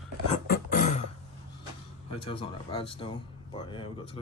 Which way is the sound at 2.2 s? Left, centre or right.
Centre.